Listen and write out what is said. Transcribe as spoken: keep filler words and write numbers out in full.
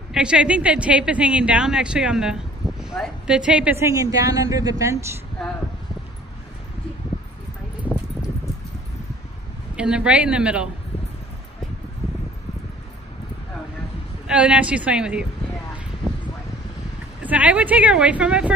Actually, I think that tape is hanging down actually on the... What? The tape is hanging down under the bench. Oh. You find it? In the right in the middle. Oh, now she's Oh, now she's playing with you. Yeah. So I would take her away from it for